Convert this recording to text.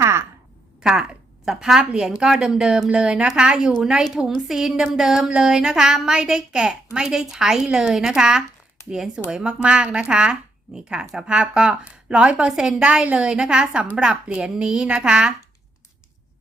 ค่ะ ค่ะ สภาพเหรียญก็เดิมๆเลยนะคะ อยู่ในถุงซีลเดิมๆเลยนะคะ ไม่ได้แกะไม่ได้ใช้เลยนะคะ เหรียญสวยมากๆนะคะ นี่ค่ะ สภาพก็100%ได้เลยนะคะสำหรับเหรียญนี้นะคะ